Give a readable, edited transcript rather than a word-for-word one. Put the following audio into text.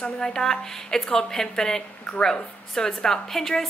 Something like that. It's called Pinfinite Growth. So it's about Pinterest.